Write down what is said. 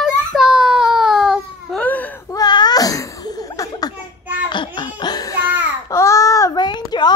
Stop! 와! 와, raindrop.